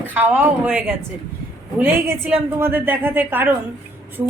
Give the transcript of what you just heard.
খাওয়াও হয়ে গেছে। ভুলেই গেছিলাম তোমাদের দেখাতে, কারণ।